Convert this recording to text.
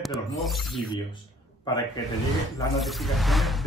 De los nuevos vídeos, para que te lleguen las notificaciones.